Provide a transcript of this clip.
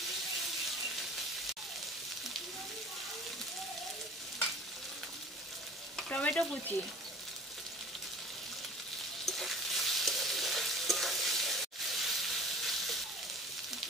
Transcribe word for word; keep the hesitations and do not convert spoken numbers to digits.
Tomato কুচি।